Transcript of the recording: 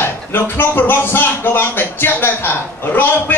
នៅក្នុងប្រវត្តិសាស្ត្រក៏បានបញ្ជាក់ដែរថារាល់ពេល។